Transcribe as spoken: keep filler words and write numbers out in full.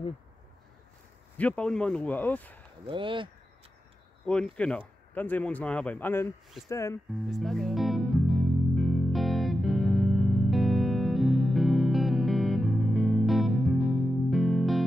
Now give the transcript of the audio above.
Wir bauen mal in Ruhe auf. Jawohl. Und genau, dann sehen wir uns nachher beim Angeln. Bis dann. Bis dann.